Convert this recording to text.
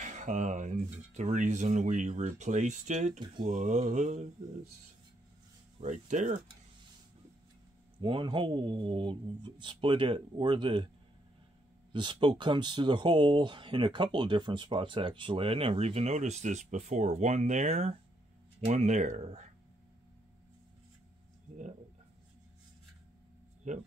And the reason we replaced it was right there. One hole split it where the spoke comes to the hole in a couple of different spots, actually. I never even noticed this before. One there, one there. Yeah. Yep.